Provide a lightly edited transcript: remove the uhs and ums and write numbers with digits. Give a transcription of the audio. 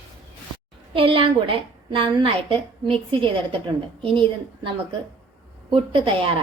എല്ലാം കൂടെ നന്നായിട്ട് മിക്സ് ചെയ്തെടുത്തിട്ടുണ്ട്. ഇനി ഇത് നമുക്ക് പുട്ട് തയ്യാറാക്കാം.